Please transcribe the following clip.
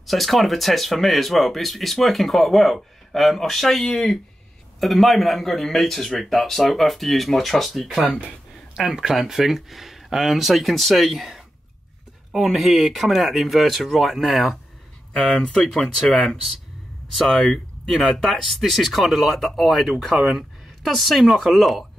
So it's kind of a test for me as well, but it's working quite well. I'll show you, at the moment I haven't got any meters rigged up, so I have to use my trusty clamp, AmpClamp thing. So you can see on here, coming out of the inverter right now, 3.2 amps. So, you know, this is kind of like the idle current. Does seem like a lot.